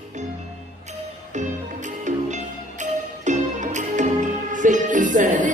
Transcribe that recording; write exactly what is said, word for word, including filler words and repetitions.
Six, seven.